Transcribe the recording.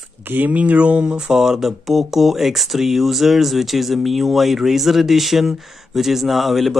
Gaming ROM for the Poco X3 users, which is a MIUI Razer edition, which is now available.